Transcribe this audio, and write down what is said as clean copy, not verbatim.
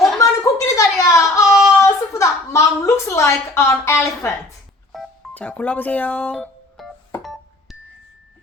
엄마는 코끼리 다리야. 아, 슬프다. Mom looks like an elephant. 자, 골라보세요.